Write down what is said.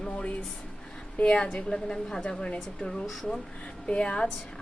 মরিচ, পেঁয়াজ এগুলো কিন্তু আমি ভাজা করে নিয়েছি, একটু রসুন, পেঁয়াজ।